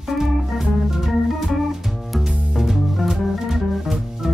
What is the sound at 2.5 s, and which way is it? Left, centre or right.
Music, centre.